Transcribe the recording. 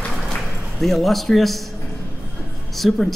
The illustrious Superintendent.